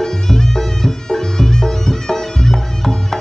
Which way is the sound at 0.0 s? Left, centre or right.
Centre.